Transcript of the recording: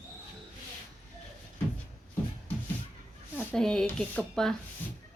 आता हे एक एक कप्पा.